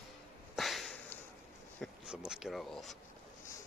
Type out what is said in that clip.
Замаскировался.